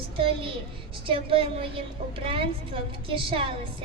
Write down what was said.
Столі, щоби моїм убранством втішалися.